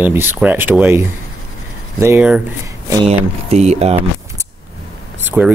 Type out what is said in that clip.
Going to be scratched away there, and the square root.